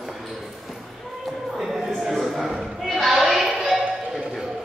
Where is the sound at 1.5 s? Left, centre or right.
Centre.